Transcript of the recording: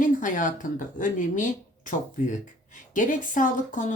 Hayatında önemi çok büyük. Gerek sağlık konusu.